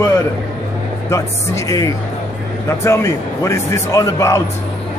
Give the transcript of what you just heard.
Word.ca. Now tell me, what is this all about?